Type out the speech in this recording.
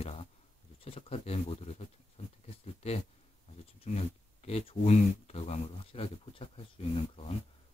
아주 최적화된 모드를 선택했을 때 아주 집중력 있게 좋은 결과물을 확실하게 포착할 수 있는 그런.